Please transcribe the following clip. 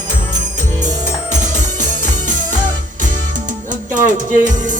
รักเจ้าจริง